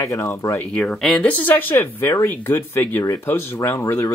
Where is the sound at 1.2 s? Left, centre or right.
Centre.